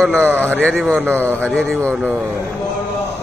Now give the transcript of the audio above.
ବୋଲ, ହରି ହରି ବୋଲ, ହରି ହରି ବୋଲ।